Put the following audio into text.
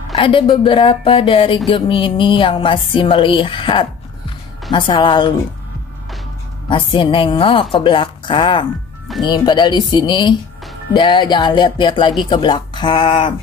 Ada beberapa dari Gemini yang masih melihat masa lalu, masih nengok ke belakang. Nih, padahal di sini udah jangan lihat-lihat lagi ke belakang.